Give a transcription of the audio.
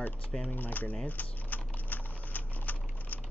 Spamming my grenades.